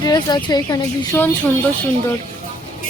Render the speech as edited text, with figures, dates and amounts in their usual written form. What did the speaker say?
Dress আছে এখানে, ভীষণ সুন্দর সুন্দর।